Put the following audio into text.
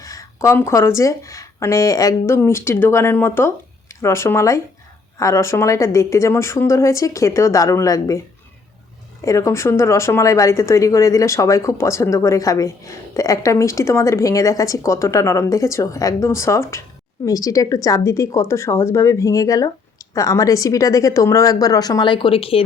কম খরচে মানে একদম মিষ্টির দোকানের মতো রসমালাই। আর রসমালাইটা দেখতে যেমন সুন্দর হয়েছে, খেতেও দারুণ লাগবে। এরকম সুন্দর রসমালাই বাড়িতে তৈরি করে দিলে সবাই খুব পছন্দ করে খাবে। তো একটা মিষ্টি তোমাদের ভেঙে দেখাচ্ছি কতটা নরম, দেখেছো? একদম সফট। মিষ্টিটা একটু চাপ দিতেই কত সহজভাবে ভেঙে গেল। তা আমার রেসিপিটা দেখে তোমরাও একবার রসমালাই করে খেয়ে।